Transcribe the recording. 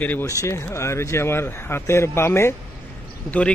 গাড়ি বসছে। আর যে আমার হাতের বামে দড়ি।